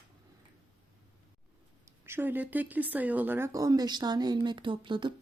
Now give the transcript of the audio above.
Şöyle tekli sayı olarak 15 tane ilmek topladım.